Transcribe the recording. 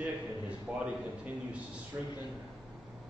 And his body continues to strengthen.